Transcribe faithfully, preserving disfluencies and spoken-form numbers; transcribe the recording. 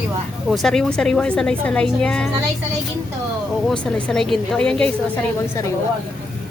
Oh, sariwang-sariwa ang salay-salay niya. Salay-salay ginto. Oo, salay-salay ginto. Ayan guys, oh, sariwang-sariwa.